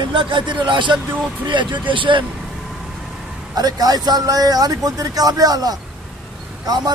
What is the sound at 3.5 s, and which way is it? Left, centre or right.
Speech, right.